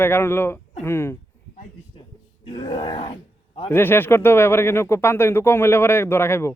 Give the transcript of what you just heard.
কারণ হলো যে শেষ করতে হবে এবারে, কিন্তু পান্তা কিন্তু কম হইলে পরে ধরা খাইবো।